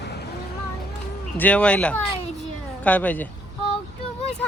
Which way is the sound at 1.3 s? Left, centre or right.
Centre.